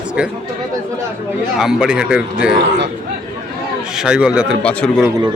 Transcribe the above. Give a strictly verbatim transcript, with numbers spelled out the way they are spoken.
আজকে আমবাড়ি হাটের যে সাইওয়াল জাতের বাছুর গরুগুলো।